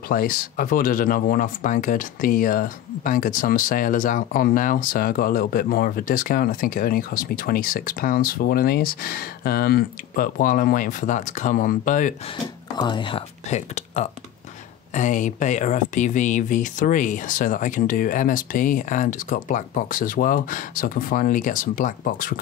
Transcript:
Place. I've ordered another one off Banggood. The Banggood summer sale is out on now, so I got a little bit more of a discount. I think it only cost me £26 for one of these. But while I'm waiting for that to come on boat, I have picked up a BetaFPV V3 so that I can do MSP, and it's got black box as well, so I can finally get some black box.